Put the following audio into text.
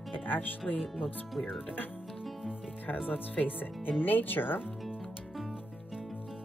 It actually looks weird because let's face it, in nature,